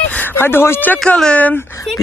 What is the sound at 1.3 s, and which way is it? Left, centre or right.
Speech, left.